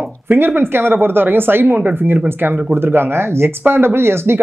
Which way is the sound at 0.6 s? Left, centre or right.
Right.